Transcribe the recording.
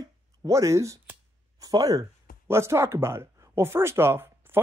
What is fire? Let's talk about it. Well, first off,